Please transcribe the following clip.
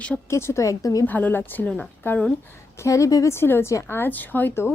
সব কিছু তো একদমই ভালো লাগছিল না, কারণ খ্যারি ভেবেছিল যে আজ হয়তো।